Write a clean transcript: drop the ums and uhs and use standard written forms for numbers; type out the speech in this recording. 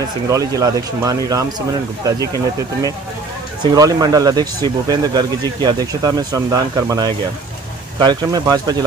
सिंगरौली जिलाध्यक्ष माननीय राम सुमिरन गुप्ता जी के नेतृत्व में सिंगरौली मंडल अध्यक्ष श्री भूपेंद्र गर्ग जी की अध्यक्षता में श्रमदान कर मनाया गया। कार्यक्रम में भाजपा जिला।